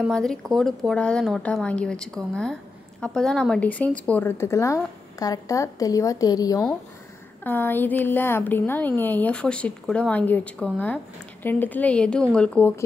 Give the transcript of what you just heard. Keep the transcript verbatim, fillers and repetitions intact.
இந்த மாதிரி கோடு போடாத நோட்டாக வாங்கி வச்சுக்கோங்க. அப்போ தான் நம்ம டிசைன்ஸ் போடுறதுக்கெலாம் கரெக்டாக தெளிவாக தெரியும். இது இல்லை அப்படின்னா நீங்கள் A four sheet கூட வாங்கி வச்சுக்கோங்க. ரெண்டுத்தில் எது உங்களுக்கு ஓகே.